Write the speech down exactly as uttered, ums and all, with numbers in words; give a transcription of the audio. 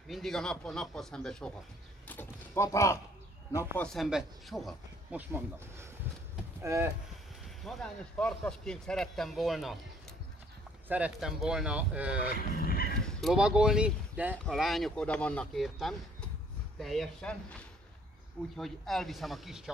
Mindig a nappal, nappal szembe soha. Papa! Nappal szembe soha. Most mondom. E, magányos farkasként szerettem volna, szerettem volna e, lovagolni, de a lányok oda vannak értem, teljesen. Úgyhogy elviszem a kis.